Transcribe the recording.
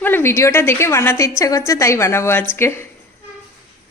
বলে ভিডিওটা দেখে বানাতে ইচ্ছা করছে, তাই বানাবো আজকে।